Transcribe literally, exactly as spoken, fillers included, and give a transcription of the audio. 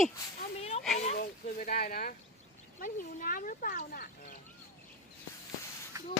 เอามีลงไป ลงขึ้นไม่ได้นะ มันหิวน้ำหรือเปล่าน่ะ ดู